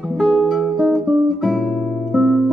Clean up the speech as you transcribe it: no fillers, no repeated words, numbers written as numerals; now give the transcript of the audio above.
(no speech)